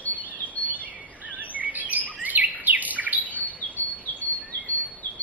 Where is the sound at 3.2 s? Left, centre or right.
Left.